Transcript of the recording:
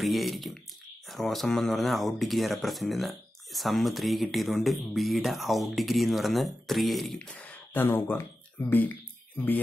3 ആയിരിക്കും. Raw some എന്ന് പറഞ്ഞാൽ out degree represent ചെയ്യുന്ന സമ്മ് 3 കിട്ടിയതുകൊണ്ട് ബിയുടെ ഔട്ട് ഡിഗ്രി എന്ന് പറയുന്നത് 3 ആയിരിക്കും. ഇതാ നോക്കുക, ബി.